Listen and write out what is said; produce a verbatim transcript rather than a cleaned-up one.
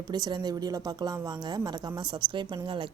எப்படி செய்கிற இந்த வீடியோவில் பார்க்கலாம் வாங்க. மறக்காமல் சப்ஸ்கிரைப் பண்ணுங்கள், லைக்.